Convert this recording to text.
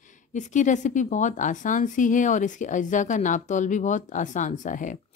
इसकी रेसिपी बहुत आसान सी है और इसके अज्जा का नाप तौल भी बहुत आसान सा है।